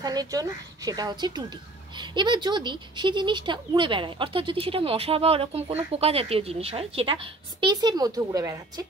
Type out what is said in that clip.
জন্য সেটা হচ্ছে 2D। এবার যদি সেই জিনিসটা উড়ে বেড়ায়, অর্থাৎ যদি সেটা মশা বা ওরকম কোনো পোকা জাতীয় জিনিস হয় যেটা স্পেসের মধ্যে উড়ে বেড়াচ্ছে,